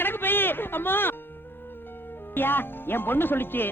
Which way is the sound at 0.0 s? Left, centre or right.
Left.